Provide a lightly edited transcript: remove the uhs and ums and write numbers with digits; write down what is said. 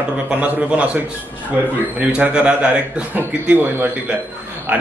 रुपये, 50 रुपये पण असेल स्क्वेअर फीट. म्हणजे विचार करा, डायरेक्ट किती होईल मल्टिप्लाय. आणि.